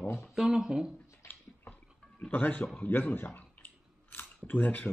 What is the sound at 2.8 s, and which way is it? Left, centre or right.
Chewing, left.